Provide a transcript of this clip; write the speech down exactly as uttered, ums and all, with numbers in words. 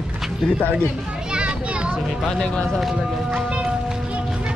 Dili ta lagi. Semi-panig lang sa sila guys.